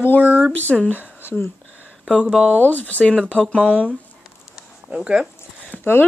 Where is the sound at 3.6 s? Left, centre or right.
Right.